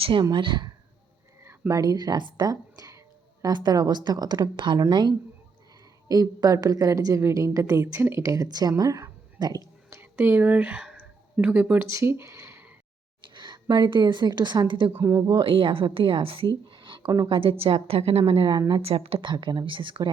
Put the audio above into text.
আমার বাড়ির রাস্তা। রাস্তার অবস্থা কতটা ভালো নাই। এই পার্পল কালারের যে বিল্ডিংটা দেখছেন, এটাই হচ্ছে আমার বাড়ি। তো এবার ঢুকে পড়ছি। বাড়িতে এসে একটু শান্তিতে ঘুমোবো এই আশাতেই আসি। কোনো কাজের চাপ থাকে না, মানে রান্নার চাপটা থাকে না বিশেষ করে।